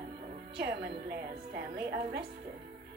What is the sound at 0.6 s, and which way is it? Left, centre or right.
A woman's voice, right.